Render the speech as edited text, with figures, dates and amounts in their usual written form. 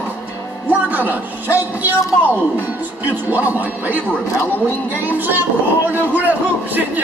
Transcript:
We're gonna shake your bones. It's one of my favorite Halloween games ever. Oh, the hula hoops in.